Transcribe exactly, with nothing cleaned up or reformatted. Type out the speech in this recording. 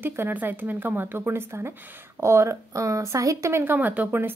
कन्नड़ साहित्य में इनका महत्वपूर्ण स्थान है और साहित्य में इनका महत्वपूर्ण।